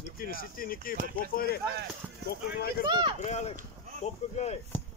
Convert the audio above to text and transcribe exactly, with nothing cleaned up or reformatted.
Ники, не си ти, Ники, бе, какво пари? Топка на гърба, добре, Алекс. Топка гледай.